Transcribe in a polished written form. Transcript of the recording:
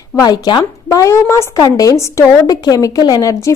വായിക്കാം. Biomass contain stored chemical energy.